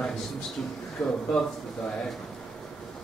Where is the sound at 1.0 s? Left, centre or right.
Centre.